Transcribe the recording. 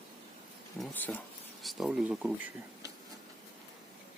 Ну все, ставлю, закручую.